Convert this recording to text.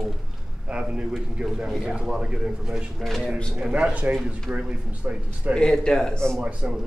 Avenue we can go down. There's a lot of good information there too. And that changes greatly from state to state. It does. Unlike some of the